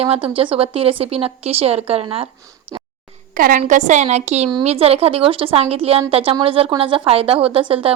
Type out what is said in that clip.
तेव्हा तुमच्यासोबत ती रेसिपी नक्की शेअर करणार. कारण कसं आहे ना की मी जर एखादी गोष्ट सांगितली आणि त्याच्यामुळे जर कुणाचा फायदा होत असेल तर.